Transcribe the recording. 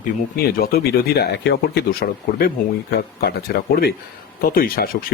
বিমুখ নিয়ে যত বিরোধীরা একে অপরকে দোষারোপ করবে, ভূমিকা কাটাছেড়া করবে, ততই শাসক।